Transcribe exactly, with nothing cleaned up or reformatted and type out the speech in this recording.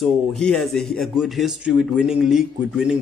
So he has a, a good history with winning league, with winning.